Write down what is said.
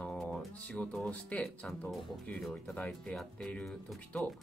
仕事をしてちゃんとお給料をいただいてやっている時と、